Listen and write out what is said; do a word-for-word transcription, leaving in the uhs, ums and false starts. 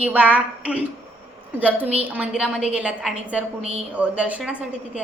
किंवा जर तुम्ही मंदिरामध्ये गेलात आणि जर कुणी दर्शनासाठी तिथे.